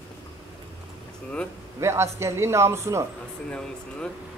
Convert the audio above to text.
Ve askerliğin namusunu. Askerliğin namusunu.